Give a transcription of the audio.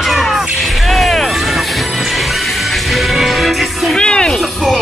Yeah! Spin!